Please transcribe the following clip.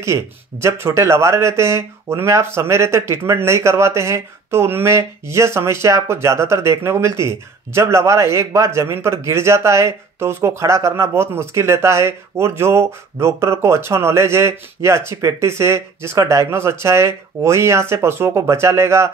देखिए, जब छोटे लवारे रहते हैं उनमें आप समय रहते ट्रीटमेंट नहीं करवाते हैं तो उनमें यह समस्या आपको ज़्यादातर देखने को मिलती है। जब लवारा एक बार ज़मीन पर गिर जाता है तो उसको खड़ा करना बहुत मुश्किल रहता है और जो डॉक्टर को अच्छा नॉलेज है या अच्छी प्रैक्टिस है, जिसका डायग्नोस अच्छा है, वही यहाँ से पशुओं को बचा लेगा।